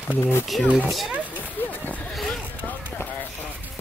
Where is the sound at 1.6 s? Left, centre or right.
Left.